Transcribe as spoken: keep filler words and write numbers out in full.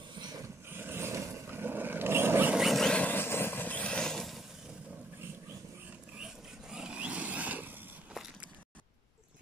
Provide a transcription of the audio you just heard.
(no speech)